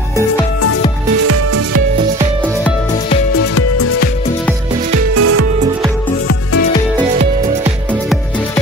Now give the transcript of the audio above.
(no speech)